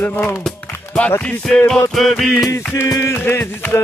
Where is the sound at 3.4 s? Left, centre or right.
Left.